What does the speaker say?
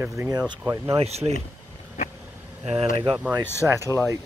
Everything else quite nicely. And I got my satellite